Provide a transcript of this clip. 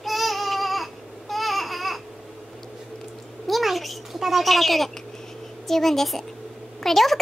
2枚いただいただけで十分です。これ両